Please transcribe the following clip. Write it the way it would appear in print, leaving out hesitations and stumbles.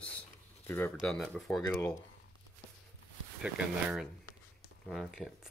If you've ever done that before, get a little pick in there and I can't.